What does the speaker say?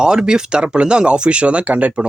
RPF தரப்புலேருந்து அவங்க ஆஃபீஷியலாக தான் கண்டக்ட் பண்ணுவாங்க.